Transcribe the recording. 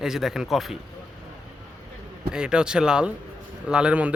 এই যে দেখেন কফি, এটা হচ্ছে লাল, লালের মধ্যে।